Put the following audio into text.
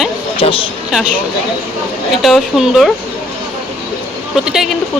400। 400। এটাও সুন্দর, প্রতিটাই কিন্তু।